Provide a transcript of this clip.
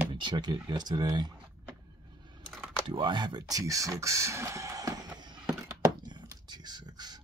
Even check it yesterday. Do I have a T6? Yeah, T6.